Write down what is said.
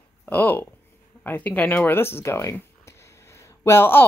Oh, I think I know where this is going. Well,